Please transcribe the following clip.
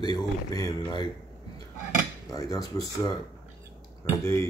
They whole family, like that's what's up. Like they.